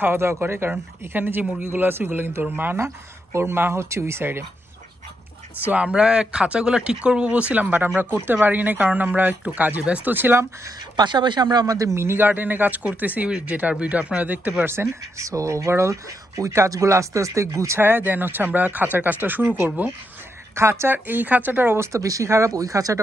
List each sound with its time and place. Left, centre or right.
0.0 s speech: right
3.3 s speech: right
5.7 s speech: right
11.6 s speech: right
11.9 s speech: right
12.2 s speech: right
14.6 s speech: right
15.2 s speech: right
17.7 s speech: right
20.5 s speech: right
20.9 s speech: right
21.9 s speech: right